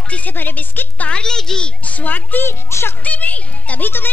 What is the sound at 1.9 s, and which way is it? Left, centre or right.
Speech, left.